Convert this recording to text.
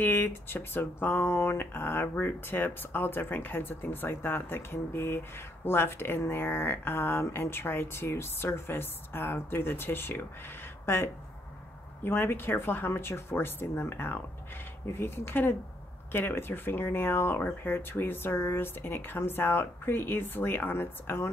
Teeth, chips of bone, root tips, all different kinds of things like that that can be left in there and try to surface through the tissue. But you want to be careful how much you're forcing them out. If you can kind of get it with your fingernail or a pair of tweezers and it comes out pretty easily on its own,